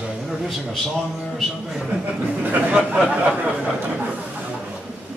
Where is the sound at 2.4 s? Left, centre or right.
Right.